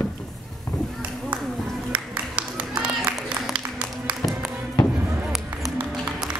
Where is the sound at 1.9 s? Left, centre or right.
Centre.